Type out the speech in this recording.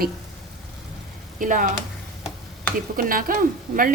ఇలా తిప్పుకున్నాక మళ్ళీ.